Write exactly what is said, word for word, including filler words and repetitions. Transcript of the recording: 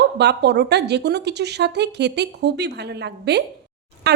বা পরোটা যে কোনো কিছুর সাথে খেতে খুবই ভালো লাগবে। আর